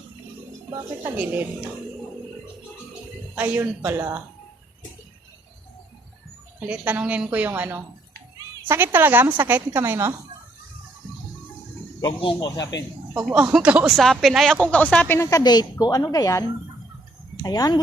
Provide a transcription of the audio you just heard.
Bakit tagilid? Ayun pala. Halit, tanungin ko yung ano. Sakit talaga? Masakit yung kamay mo? Huwag mong kausapin. Huwag mo akong kausapin. Ay, akong kausapin ng ka-date ko. Ano gayan? Ayan.